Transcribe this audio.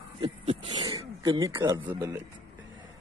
Камикадзе, блядь.